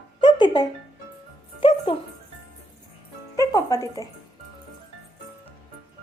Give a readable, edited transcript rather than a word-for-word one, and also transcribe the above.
ते तिथे, ते तू, ते पप्पा तिथे.